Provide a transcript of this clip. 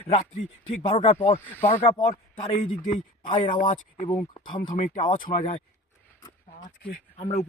রাত্রি ঠিক 12টার পর তার এই দিক দিয়েই পায়ের আওয়াজ এবং থমথমে একটি আওয়াজ শোনা যায়। আজকে আমরা।